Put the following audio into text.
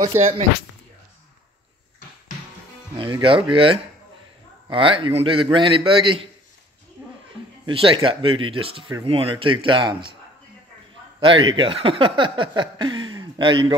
Look at me. There you go, good. All right, you going to do the granny boogie? You shake that booty just for one or two times. There you go. Now you can go.